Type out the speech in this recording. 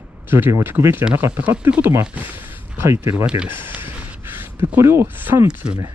助言を聞くべきじゃなかったかっていうことをまあ書いてるわけです。で、これを3通ね。